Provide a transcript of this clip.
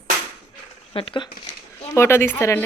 పట్టుకో, ఫోటో తీస్తారండి.